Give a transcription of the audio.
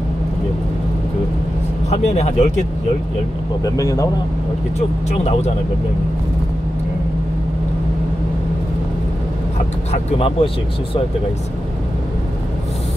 이게 그 화면에 한 10개, 뭐 몇 명이 나오나? 이렇게 쭉쭉 나오잖아요, 몇 명이. 가끔 한 번씩 실수할 때가 있어요.